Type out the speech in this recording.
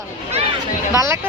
ভালো লাগতেছে।